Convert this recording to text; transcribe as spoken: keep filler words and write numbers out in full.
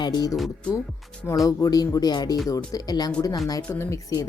Add ചെയ്ത് കൊടുത്തു. മുളക് പൊടിയും കൂടി ആഡ് ചെയ്ത് കൊടുത്ത് എല്ലാം കൂടി നന്നായിട്ടൊന്ന് മിക്സ് ചെയ്ത്.